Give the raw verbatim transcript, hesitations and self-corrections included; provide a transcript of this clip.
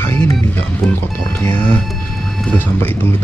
Ini nih, ya ampun kotornya. Udah sampai hitam.